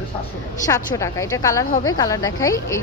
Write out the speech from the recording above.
700 টাকা। এটা কালার হবে, কালার দেখাই। এই।